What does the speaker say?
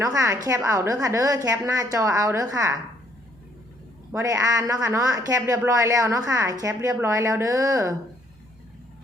เนาะค่ะ แคปเอาเด้อค่ะเด้อแคปหน้าจอเอาเด้อค่ะ บ่ได้อ่านเนาะค่ะเนาะแคปเรียบร้อยแล้วเนาะค่ะ แคปเรียบร้อยแล้วเด้อ